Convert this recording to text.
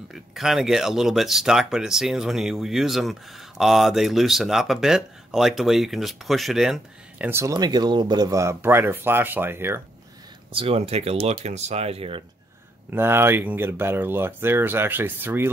Kind of get a little bit stuck, but it seems when you use them, they loosen up a bit. I like the way you can just push it in. And so let me get a little bit of a brighter flashlight here. Let's go and take a look inside here. Now you can get a better look. There's actually three